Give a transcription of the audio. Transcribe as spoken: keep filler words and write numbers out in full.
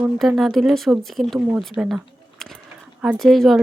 লবণটা না দিলে সবজি কিন্তু মজবে না। আর যেই জল।